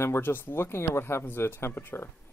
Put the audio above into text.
And we're just looking at what happens to the temperature.